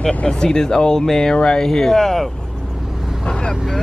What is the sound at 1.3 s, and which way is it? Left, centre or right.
Speech, left.